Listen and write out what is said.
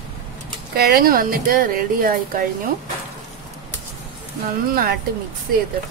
കിഴങ്ങ് വന്നിട്ട് റെഡിയായി കഴിഞ്ഞു. നന്നായിട്ട് മിക്സ് ചെയ്തിട്ട്.